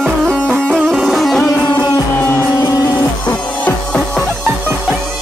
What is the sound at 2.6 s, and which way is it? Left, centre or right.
Music, left.